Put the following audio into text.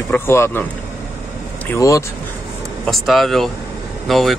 Прохладно. И вот поставил новый.